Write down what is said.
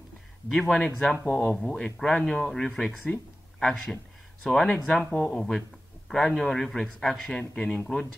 Give one example of a cranial reflex action. So one example of a cranial reflex action can include